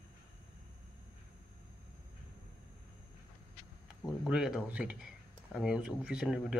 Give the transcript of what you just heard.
ঘুরে দাও সাইড, আমি পিছনের ভিডিও।